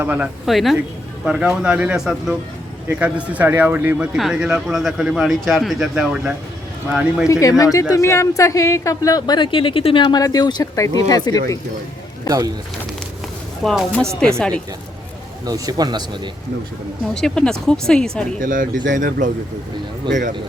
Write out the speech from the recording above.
आम्हाला. होय ना? एक परगावून आलेले असतात लोक, एखाद दुसरी साडी आवडली, मग तिकडे गेला कोणाला दाखवली, मग आणि चार त्याच्यातल्या आवडल्या, मग आणि मैत्रिणीला ठीक आहे, म्हणजे तुम्ही आवडल्या असं. आमचं हे एक आपलं बरं केलं की तुम्ही आम्हाला देऊ शकताय ती फॅसिलिटी. हो, केव्हाही, केव्हाही. लावली नसते. वाव, मस्त आहे साडी. 950मध्ये. 950. 950, खूप सही साडी आहे. त्याला डिझायनर ब्लाऊज येतो, वेगळा.